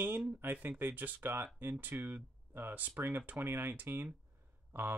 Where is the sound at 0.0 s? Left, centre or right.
Right.